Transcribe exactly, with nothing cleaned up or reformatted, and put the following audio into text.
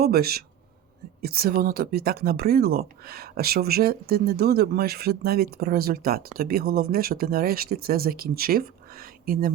Робиш, і це воно тобі так набридло, що вже ти не думаєш вже навіть про результат. Тобі головне, що ти нарешті це закінчив і не.